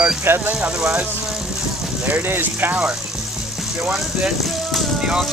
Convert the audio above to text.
Start pedaling, otherwise, there it is, power. So once this, the